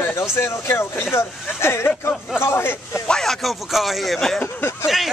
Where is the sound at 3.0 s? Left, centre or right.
Centre.